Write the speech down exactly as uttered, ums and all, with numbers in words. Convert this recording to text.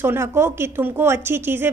सोना को कि तुमको अच्छी चीज़ें।